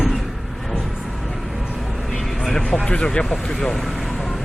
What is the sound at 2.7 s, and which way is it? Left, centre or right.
Speech, centre.